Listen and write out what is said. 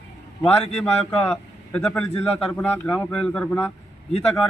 వారికి మా యొక్క పెద్దపల్లి జిల్లా తరపున, గ్రామ ప్రజల తరపున గీత.